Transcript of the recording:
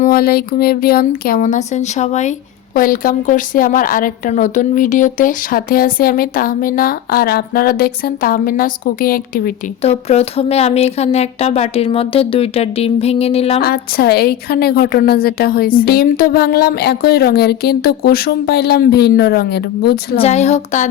আলাইকুম এভরিওয়ান, কেমন আছেন সবাই? Welcome করছি আমার আরেকটা নতুন ভিডিওতে। সাথে আছি আমি তাহমিনা, আর আপনারা দেখছেন তাহমিনাস কুকিং অ্যাক্টিভিটি। তো প্রথমে আমি এখানে একটা বাটির মধ্যে দুইটা ডিম ভেঙে নিলাম। আচ্ছা, এইখানে ঘটনা যেটা হয়েছে, ডিম তো ভাঙলাম একই রঙের, কিন্তু কুসুম পাইলাম ভিন্ন রঙের, বুঝলাম। যাই হোক, তা।